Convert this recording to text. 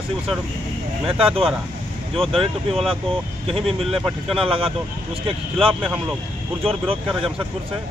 शिवशरण मेहता द्वारा जो दड़ी टोपी वाला को कहीं भी मिलने पर ठिकाना लगा दो, उसके खिलाफ में हम लोग पुरजोर विरोध कर रहे हैं जमशेदपुर से।